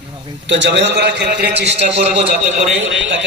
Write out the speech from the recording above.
তো জবাহ করার ক্ষেত্রে চেষ্টা করব যাতে করে তাকে।